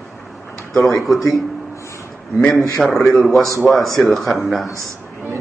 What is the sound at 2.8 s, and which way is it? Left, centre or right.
A man's voice, centre.